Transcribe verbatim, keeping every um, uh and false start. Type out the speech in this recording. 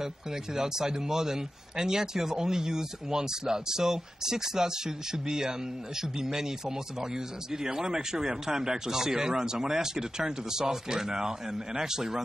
Connected outside the modem, and yet you have only used one slot. So six slots should, should be um, should be many for most of our users. Didier, I want to make sure we have time to actually see Okay. it runs. I'm going to ask you to turn to the software Okay. now and, and actually run.